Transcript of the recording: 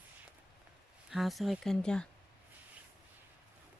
หาซอยกันจ้ะ